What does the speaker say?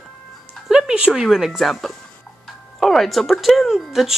Let me show you an example. Alright, so pretend that